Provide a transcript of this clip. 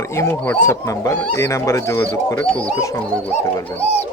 Imo WhatsApp number, এই নাম্বারে যোগাযোগ করে কবুতর সংগ্রহ করতে পারবেন।